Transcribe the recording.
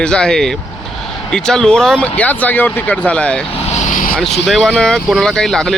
आहे, हिचा lower arm याच जागेवरती कट झाला आहे आणि सुदैवानं कोणाला काही लागले.